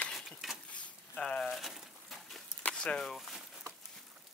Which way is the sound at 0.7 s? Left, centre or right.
Centre.